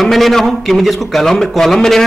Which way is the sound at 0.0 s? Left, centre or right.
Centre.